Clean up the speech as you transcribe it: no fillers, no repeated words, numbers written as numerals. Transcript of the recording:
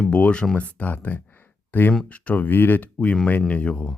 Божими стати, тим, що вірять у імення Його.